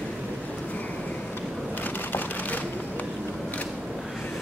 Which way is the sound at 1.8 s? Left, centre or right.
Left.